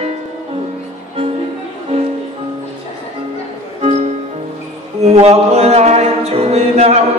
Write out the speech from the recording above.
What would I do without?